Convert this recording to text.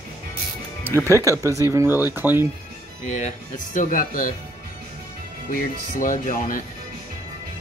Your pickup is even really clean. Yeah, it's still got the weird sludge on it.